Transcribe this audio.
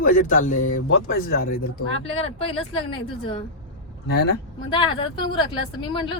Budget चालले, बहुत पैसे जा रहे इधर तो. मग आपल्या घरात पहिलंच लग्न आहे तुझं. नाही ना. मग 10,000 पण उरकलं असतं, मी म्हणलं.